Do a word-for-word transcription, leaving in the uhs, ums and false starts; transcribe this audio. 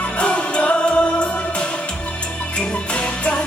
Oh no. 그때까지.